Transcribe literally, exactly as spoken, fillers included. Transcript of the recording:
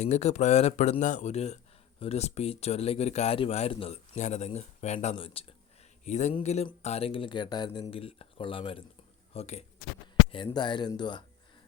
നിങ്ങൾക്ക് പ്രയോജനപ്പെടുന്ന ഒരു ഒരു സ്പീച്ചോ അല്ലെങ്കിൽ ഒരു കാര്യമായിരുന്നു അത്. ഞാനതങ്ങ് വേണ്ടാന്ന് വെച്ച്. ഇതെങ്കിലും ആരെങ്കിലും കേട്ടായിരുന്നെങ്കിൽ കൊള്ളാമായിരുന്നു. ഓക്കെ, എന്തായാലും എന്തുവാ.